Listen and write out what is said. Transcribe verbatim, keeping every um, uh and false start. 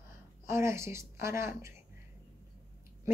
Ahora existe, ahora no sé.